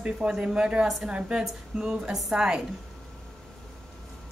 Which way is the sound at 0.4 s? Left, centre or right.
Centre.